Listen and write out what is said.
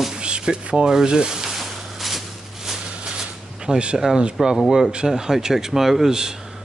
Spitfire, is it? The place that Alan's brother works at, HX Motors.